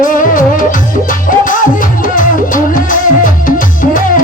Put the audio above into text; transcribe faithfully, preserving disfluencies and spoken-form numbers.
ও বাড়ির বন্ধুরে।